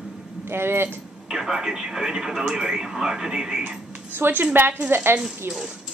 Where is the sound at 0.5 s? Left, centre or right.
Right.